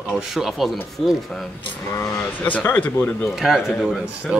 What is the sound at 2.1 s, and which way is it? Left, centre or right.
Speech, left.